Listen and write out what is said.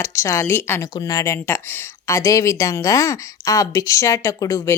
మార్చాలి అనుకున్నాడంట. అదేవిధంగా ఆ భిక్షాటకుడు.